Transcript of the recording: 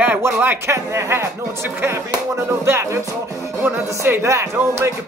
What I like cat in a hat. No one's happy. You wanna know that? That's all. You wanna to say that? Oh, make it.